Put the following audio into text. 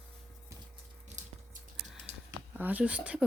아주 스텝을.